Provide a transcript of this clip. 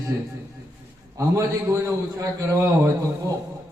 છે. આમાંથી કોઈને ઓછા કરવા હોય તો કહો.